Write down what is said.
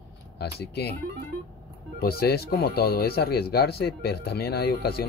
Así que, pues es como todo, es arriesgarse, pero también hay ocasiones.